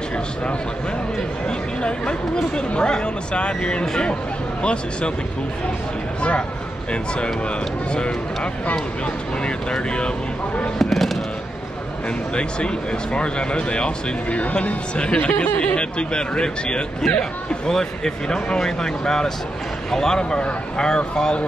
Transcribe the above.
And I was like, well, I mean, you know, make a little bit of money on the side here and there. Plus, it's something cool for the kids. Right. And so I've probably built 20 or 30 of them, and they seem, as far as I know, they all seem to be running. So I guess we ain't had too bad wrecks yet. Yeah. Well, if you don't know anything about us, a lot of our followers.